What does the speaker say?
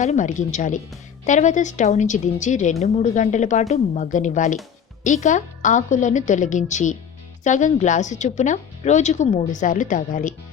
మరిగించాలి. తర్వాత స్టవ్ నుంచి దించి 2-3 గంటల పాటు మగ్గనివ్వాలి. ఇక ఆకులను తొలగించి సగం గ్లాసు చొప్పున రోజుకు 3 సార్లు తాగాలి.